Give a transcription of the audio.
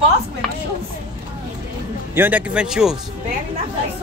Posso comer meu churros? E onde é que vende churros? Bem ali na frente.